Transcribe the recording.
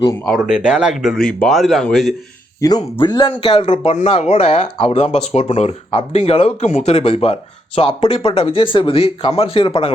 அவருடைய dialogue delivery, body language, இன்னும் villain character பண்ணால் கூட அவர் தான் ஸ்கோர் பண்ணுவார் அப்படிங்கிற அளவுக்கு முத்திரை பதிப்பார். ஸோ அப்படிப்பட்ட விஜய் சேதுபதி கமர்ஷியல் படங்கள்.